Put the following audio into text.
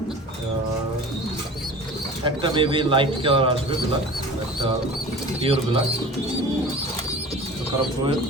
একটা maybe light colour আসবে black, একটা পিওর ব্ল্যাক। তো কারো।